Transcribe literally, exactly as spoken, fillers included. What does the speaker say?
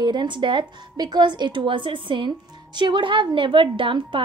Parent's death because it was a sin. She would have never dumped.